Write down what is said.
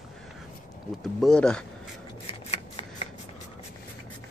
With the butter.